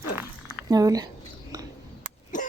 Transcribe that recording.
Öyle.